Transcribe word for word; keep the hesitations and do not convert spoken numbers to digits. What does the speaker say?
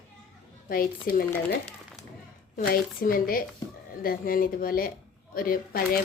White സിമെൻറ്റാണ്. White cement ഇതാ ഞാൻ ഇതുപോലെ ഒരു പഴയ.